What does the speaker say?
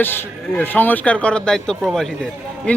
সংস্কার করার দায়িত্ব প্রবাসীদের।